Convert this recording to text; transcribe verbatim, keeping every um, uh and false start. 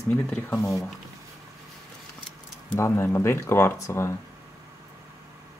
Милитари Ханова. Данная модель кварцевая.